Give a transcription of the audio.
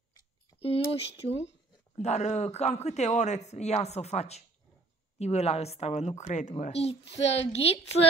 Nu știu. Dar cam câte ore ia să o faci? E ăla ăsta, bă, nu cred, bă. Iță, ghiță.